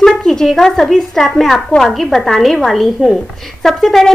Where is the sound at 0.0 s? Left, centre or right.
Centre.